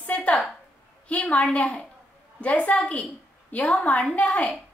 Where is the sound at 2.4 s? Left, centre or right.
Left.